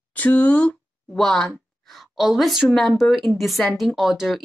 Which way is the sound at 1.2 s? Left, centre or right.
Centre.